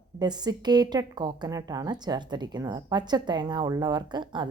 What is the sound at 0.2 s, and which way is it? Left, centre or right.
A woman's voice, centre.